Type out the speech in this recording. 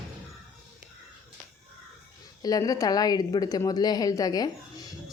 ಇಲ್ಲಾಂದರೆ ತಳ ಹಿಡಿದ್ಬಿಡುತ್ತೆ ಮೊದಲೇ ಹೇಳ್ದಾಗೆ.